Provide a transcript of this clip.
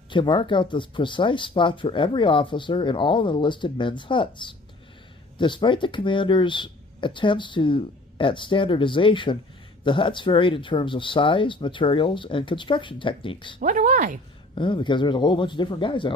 to mark out the precise spot for every officer in all enlisted men's huts. Despite the commander's attempts at standardization, the huts varied in terms of size, materials, and construction techniques. Wonder why? Because there's a whole bunch of different guys out.